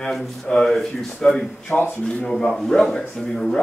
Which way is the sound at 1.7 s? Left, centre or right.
Left.